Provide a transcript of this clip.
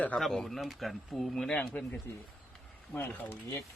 ครับผม ทำบุญนำกัน ปู่มื้อแลงเพิ่นก็สิมาเข้าอีก